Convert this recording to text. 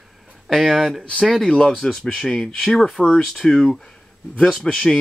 And Sandy loves this machine. She refers to this machine